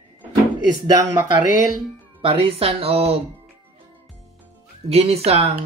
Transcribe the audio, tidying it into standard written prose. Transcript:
Isdang makarel, parisan og ginisang.